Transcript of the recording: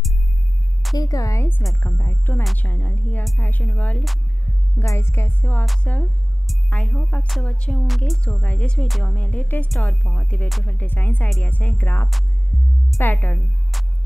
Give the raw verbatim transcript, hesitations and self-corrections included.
Hey guys, welcome back to my channel Hiya Fashion World. Guys, कैसे हो आप सब? I hope आप सब अच्छे होंगे। सो गाइस, इस वीडियो में लेटेस्ट और बहुत ही beautiful design ideas हैं ग्राफ पैटर्न।